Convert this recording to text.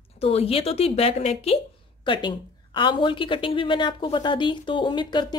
तो ये तो थी बैक नेक की cutting. Arm hole की कटिंग भी मैंने आपको बता दी। तो उम्मीद करती